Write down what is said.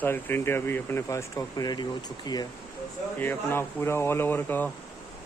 सारी प्रिंटें अभी अपने पास स्टॉक में रेडी हो चुकी है। ये अपना पूरा ऑल ओवर का।